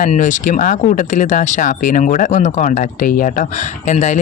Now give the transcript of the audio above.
അന്വേഷിക്കും. ആ കൂട്ടത്തിൽ ഇതാ ഷാഫീനും കൂടെ ഒന്ന് കോണ്ടാക്ട് ചെയ്യാം കേട്ടോ. എന്തായാലും.